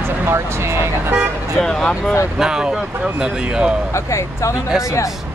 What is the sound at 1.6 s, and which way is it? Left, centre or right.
Speech, centre.